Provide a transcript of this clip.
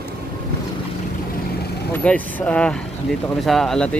Oh guys, dito kami sa Alati.